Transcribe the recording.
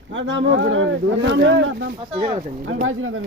আর নাম হোক। আমি পাইছি না।